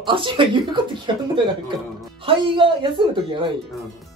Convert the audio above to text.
足が言うこと聞かんのよ、なんか。肺が休む時がないよ。